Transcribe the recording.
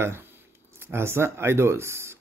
Hassan Aydos.